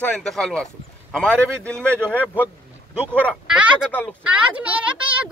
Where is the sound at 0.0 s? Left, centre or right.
Centre.